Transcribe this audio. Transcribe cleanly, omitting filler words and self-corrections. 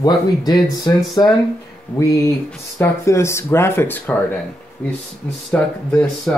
What we did since then, we stuck this graphics card in. We stuck this